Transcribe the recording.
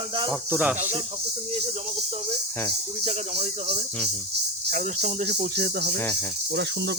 ভক্তরা আসছে। সবকিছু নিয়ে এসে জমা করতে হবে। হ্যাঁ। 20 টাকা জমা দিতে হবে। হুম হুম 10:30টার মধ্যে এসে পৌঁছে যেতে হবে। হ্যাঁ হ্যাঁ। ওরা সুন্দর।